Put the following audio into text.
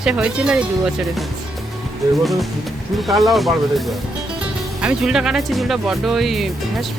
সে হয়েছিল, এই 2 বছরে হচ্ছে। 1.5 বছর চুল কাটলে আবার বাড়বে দেখবে। আমি চুলটা কাটাচ্ছি, চুলটা বড্ড ওই ফ্যাস।